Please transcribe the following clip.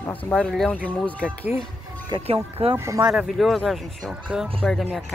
Nossa, um barulhão de música aqui. Porque aqui é um campo maravilhoso, ó, gente. É um campo perto da minha casa.